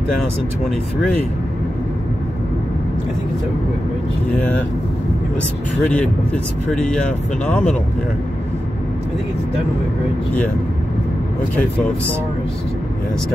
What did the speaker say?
2023. I think it's over with, Rich. Yeah, it was pretty. It's pretty phenomenal here. I think it's done with, Rich. Yeah. Okay, folks. Forest. Yeah, it's got.